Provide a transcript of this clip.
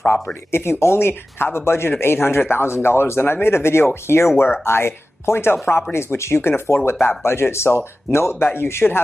property. If you only have a budget of $800,000, then I made a video here where I point out properties which you can afford with that budget. So note that you should have